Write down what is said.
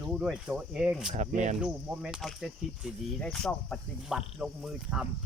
รู้ด้วยตัวเอง ครับ เรียนรู้บ่แม่นเอาแต่ทฤษฎีได้ต้องปฏิบัติลงมือทำ